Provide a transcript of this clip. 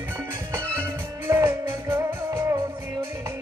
Nang khou siu ni.